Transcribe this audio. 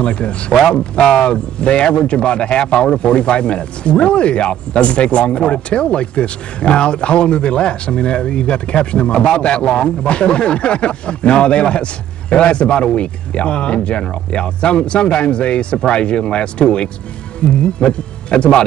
Like this? Well, they average about a half hour to 45 minutes. Really? Yeah, doesn't take long at all. For a tail like this. Yeah. Now, how long do they last? I mean, you've got to capture them on film, About that long. About that long? No, they last about a week, yeah, in general. Yeah, sometimes they surprise you and last 2 weeks, but that's about